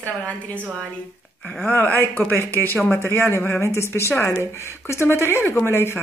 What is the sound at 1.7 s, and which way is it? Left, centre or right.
A woman's voice, left.